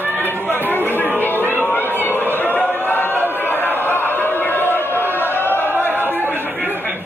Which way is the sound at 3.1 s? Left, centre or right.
Right.